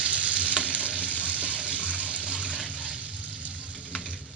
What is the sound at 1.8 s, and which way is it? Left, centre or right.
Water, left.